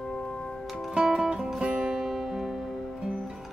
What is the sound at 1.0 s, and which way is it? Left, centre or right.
Music, centre.